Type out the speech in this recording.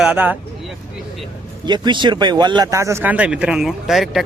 दादा, 2100 रुपये. वल्ला ताजाच कांदा आहे मित्रांनो, डायरेक्ट.